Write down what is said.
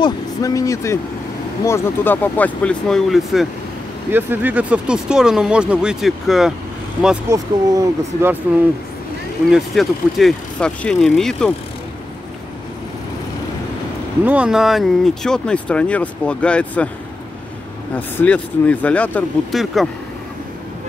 Знаменитый, можно туда попасть по Лесной улице. Если двигаться в ту сторону, можно выйти к Московскому государственному университету путей сообщения МИИТу. Ну а на нечетной стороне располагается следственный изолятор Бутырка.